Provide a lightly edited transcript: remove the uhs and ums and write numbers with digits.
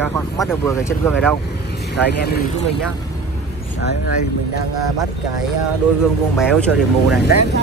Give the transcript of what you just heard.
Không bắt được vừa cái chân gương này đâu. Đấy, anh em lưu ý giúp mình nhá. Đấy, hôm nay mình đang bắt cái đôi gương vuông bé hỗ trợ điểm mù này. Đấy.